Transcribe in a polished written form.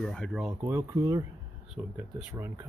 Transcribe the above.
Our hydraulic oil cooler. So we've got this run.